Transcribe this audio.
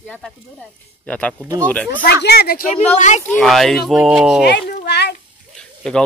Já tá com o durex. Já tá com o durex. Rapaziada, tinha meu like. Aí vou pegar.